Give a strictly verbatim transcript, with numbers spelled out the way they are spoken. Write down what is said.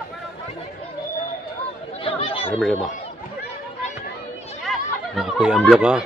Rem rema. A pui an block a.